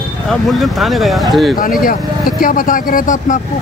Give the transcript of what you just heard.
हाँ, मुलजिम थाने गया। ठीक। थाने गया। तो क्या बता के रहा था अपना आपको?